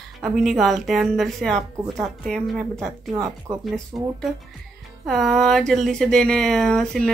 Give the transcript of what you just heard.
अभी निकालते हैं अंदर से, आपको बताते हैं, मैं बताती हूँ आपको अपने सूट जल्दी से देने सिलने।